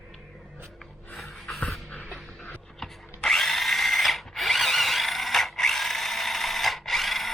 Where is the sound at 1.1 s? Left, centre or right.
Centre.